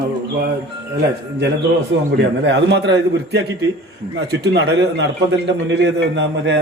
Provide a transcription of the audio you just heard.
അല്ലേ, ജലദ്രോത്സവം കൂടിയാണ് അല്ലേ? അത് മാത്രമല്ല, ഇത് വൃത്തിയാക്കിയിട്ട് ചുറ്റും നടപ്പന്തലിന്റെ മുന്നിൽ മറ്റേ.